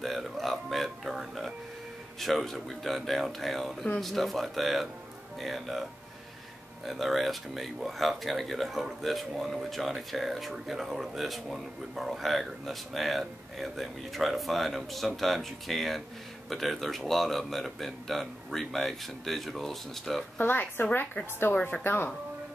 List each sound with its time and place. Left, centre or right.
0.0 s music: centre
2.1 s speech: centre
6.9 s speech: centre
20.3 s a woman's voice: left